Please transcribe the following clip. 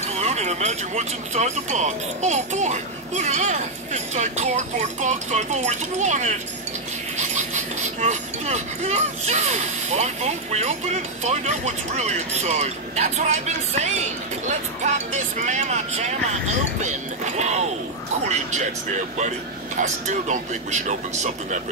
Balloon and imagine what's inside the box. Oh boy, look at that! It's that cardboard box I've always wanted. I vote we open it and find out what's really inside. That's what I've been saying. Let's pop this mamma jamma open. Whoa, cool your jets there, buddy. I still don't think we should open something that